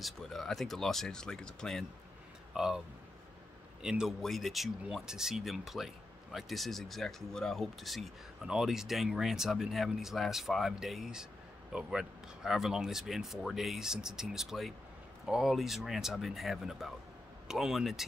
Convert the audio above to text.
But I think the Los Angeles Lakers are playing in the way that you want to see them play. Like, this is exactly what I hope to see. On all these dang rants I've been having these last 5 days, or however long it's been, 4 days since the team has played, all these rants I've been having about blowing the team.